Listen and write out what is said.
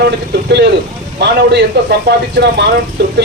మానవునికి తృప్తి లేదు. మానవుడు ఎంత సంపాదించినా మానవునికి తృప్తి.